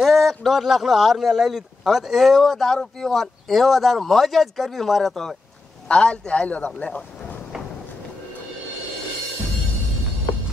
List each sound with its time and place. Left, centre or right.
0.0 s speech: centre
5.9 s a man's voice: centre